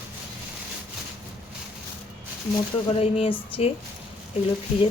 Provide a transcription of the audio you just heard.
মটর কড়াই নিয়ে এসেছি, এগুলো ফ্রিজে।